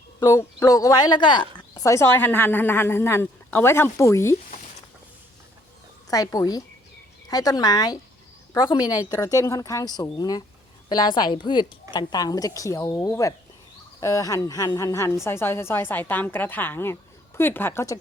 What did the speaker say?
ปลูกเอาไว้แล้วก็ซอยๆหั่นหั่นหั่นหั่นหั่นหั่นเอาไว้ทำปุ๋ย ใส่ปุ๋ย ให้ต้นไม้ เพราะเขามีไนโตรเจนค่อนข้างสูงนะเวลาใส่พืชต่างๆ มันจะเขียวแบบ เออหั่นหั่นหั่นหั่นซอยซอยซอยซอยใส่ตามกระถางเนี่ยพืชผักก็จะ